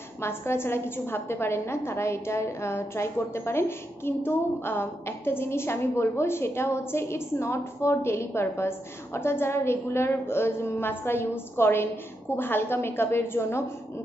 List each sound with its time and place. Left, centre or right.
0.2 s a woman's voice: left